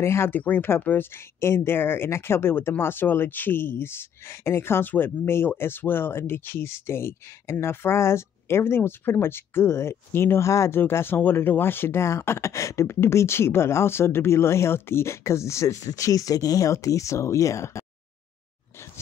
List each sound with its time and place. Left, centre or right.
0.0 s speech: left
0.3 s speech: left